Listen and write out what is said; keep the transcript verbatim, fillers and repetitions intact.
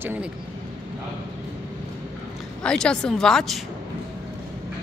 Nimic. Aici sunt vaci.